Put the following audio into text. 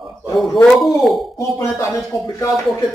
É um jogo completamente complicado, porque